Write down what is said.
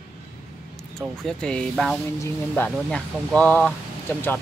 Cầu phiếc thì bao nguyên zin nguyên bản luôn nha, không có châm chọt.